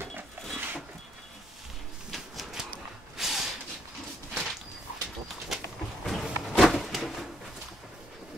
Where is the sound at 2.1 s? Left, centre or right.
Centre.